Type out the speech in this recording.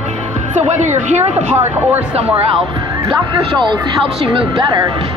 So whether you're here at the park or somewhere else, Dr. Scholl's helps you move better.